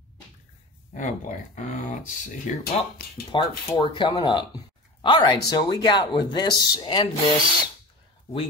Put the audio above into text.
Oh boy, let's see here. Well, part 4 coming up. All right, so we got with this and this, we